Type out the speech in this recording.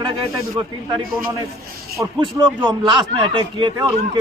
गए थे because 3 तारीख को उन्होंने, और कुछ लोग जो हम लास्ट में अटैक किए थे और उनके।